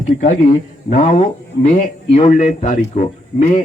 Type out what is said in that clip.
ನಾವು ಮೇ 7ನೇ ತಾರೀಕು, ಮೇ.